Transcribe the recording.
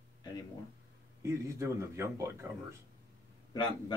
Anymore? He's doing the Youngblood covers. But